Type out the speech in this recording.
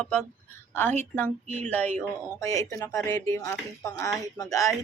Makapag-ahit ng kilay. Oo, kaya ito naka-ready yung aking pang-ahit. Mag-ahit.